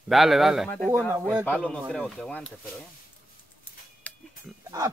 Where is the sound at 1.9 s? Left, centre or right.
Centre.